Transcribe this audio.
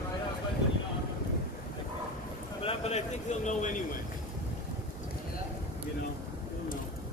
But I think he'll know anyway. You know, he'll know.